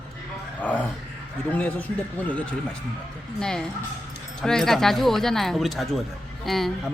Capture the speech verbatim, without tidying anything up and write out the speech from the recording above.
아, 이 동네에서 순댓국은 여기가 제일 맛있는 것 같아. 네. 그러니까 자주 오잖아요. 우리 자주 오잖아. 네.